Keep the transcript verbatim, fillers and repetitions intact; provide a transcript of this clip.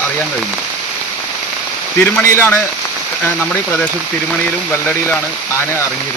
അറിയാൻ കഴിഞ്ഞു. തിരുമണിയിലാണ്, നമ്മുടെ ഈ പ്രദേശത്ത് തിരുമണിയിലും വെള്ളടിയിലാണ് ആന ഇറങ്ങിയിരുന്നത്.